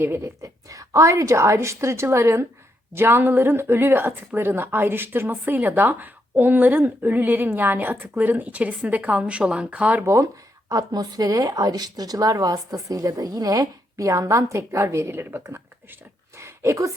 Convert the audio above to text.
Verildi. Ayrıca ayrıştırıcıların canlıların ölü ve atıklarını ayrıştırmasıyla da onların ölülerin yani atıkların içerisinde kalmış olan karbon atmosfere ayrıştırıcılar vasıtasıyla da yine bir yandan tekrar verilir bakın arkadaşlar.